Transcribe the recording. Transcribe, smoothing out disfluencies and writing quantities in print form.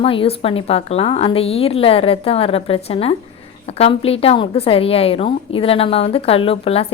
Use பண்ணி பார்க்கலாம். அந்த ஈரில் ரத்தம் வர்ற பிரச்சனை கம்ப்ளீட்டாக உங்களுக்கு சரியாயிரும். இதில் நம்ம வந்து கல்லுப்புலாம்.